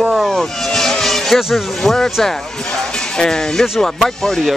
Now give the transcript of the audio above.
World. This is where it's at. And this is what BikePortlia